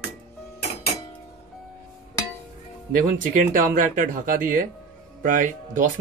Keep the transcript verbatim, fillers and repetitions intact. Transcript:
দেখুন, চিকেনটা আমরা একটা ঢাকা দিয়ে প্রায় দশ।